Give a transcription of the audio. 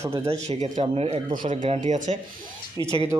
উঠে যায়, সেক্ষেত্রে আপনার 1 বছরের গ্যারান্টি আছে। ইচ্ছাকৃত।